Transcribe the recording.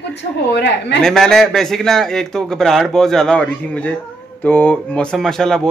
कुछ हो रहा है। नहीं, मैंने बेसिक ना, एक तो घबराहट बहुत ज़्यादा हो रही थी मुझे, तो मौसम माशाल्लाह बहुत।